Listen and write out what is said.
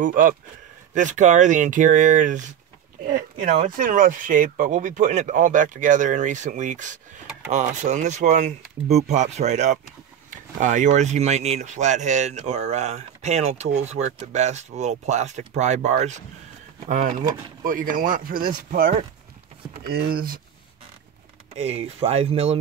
Boot up this car. The interior is, you know, it's in rough shape, but we'll be putting it all back together in recent weeks. So in this one, boot pops right up. Yours, you might need a flathead or panel tools work the best, little plastic pry bars. And what you're going to want for this part is a 5mm.